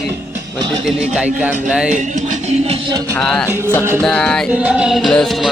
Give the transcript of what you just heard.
मध्ये त्यांनी काय काय आणलाय. हा चकना आहे, प्लस.